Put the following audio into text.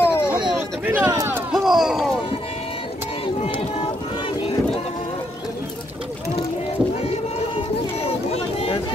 ¡Vamos!